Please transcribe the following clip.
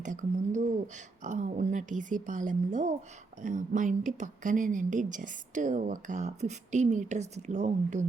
ఇంతకుముందు ఉన్న టీసీ పాలెంలో మా ఇంటి పక్కనేనండి, జస్ట్ ఒక 50 మీటర్స్లో ఉంటుంది.